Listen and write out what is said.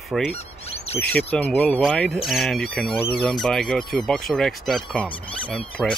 Free. We ship them worldwide, and you can order them by go to boxerx.com and press